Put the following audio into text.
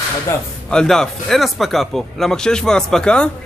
על דף. על דף. אין אספקה פה. למה כשיש כבר אספקה?